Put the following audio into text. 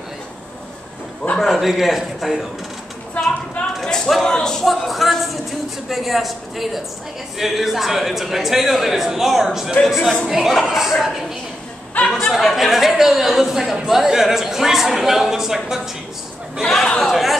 What about a big ass potato? Talk about What constitutes a big ass potato? It's a potato that is large that looks like buttocks. It looks like A potato that looks like a butt? Yeah, it has a crease in the middle. It looks like butt cheese. Big ass potato.